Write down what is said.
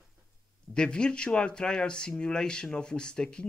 The virtual trial simulation of Ustekinumab.